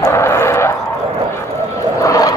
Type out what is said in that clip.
(no speech)